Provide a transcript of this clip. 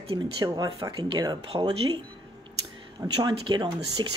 Him until I fucking get an apology. I'm trying to get on the 6